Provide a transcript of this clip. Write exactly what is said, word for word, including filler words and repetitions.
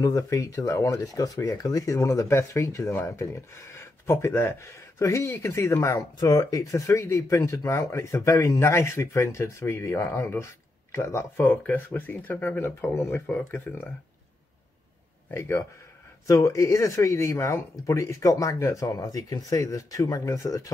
Another feature that I want to discuss with you, because this is one of the best features in my opinion. Let's pop it there. So here you can see the mount. So it's a three D printed mount, and it's a very nicely printed three D mount. I'll just let that focus. We seem to be having a problem with focus in there. There you go. So it is a three D mount, but it's got magnets on. As you can see, there's two magnets at the top.